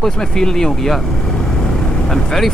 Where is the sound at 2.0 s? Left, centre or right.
Centre.